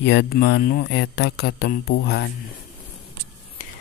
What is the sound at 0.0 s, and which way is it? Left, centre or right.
Speech, left.